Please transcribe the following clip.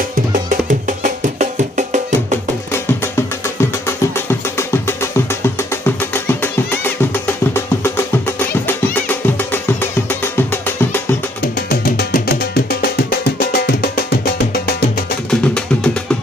(no speech)